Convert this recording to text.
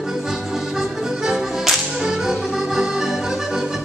(no speech)